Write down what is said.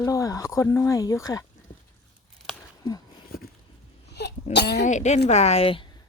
รอคนน้อยอยู่ค่ะ Nej, den vej.